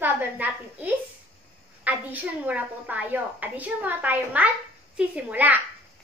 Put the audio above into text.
Problem natin is addition muna po tayo. Addition muna tayo magsisimula.